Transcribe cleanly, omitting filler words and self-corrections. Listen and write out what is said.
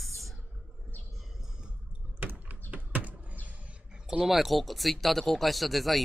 この前、ツイッターで公開したデザイン。